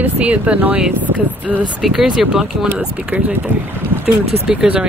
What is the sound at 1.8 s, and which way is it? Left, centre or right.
Speech, centre.